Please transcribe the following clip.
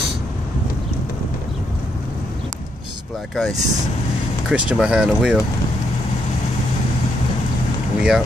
This is Black Ice. Christian behind the wheel. We out.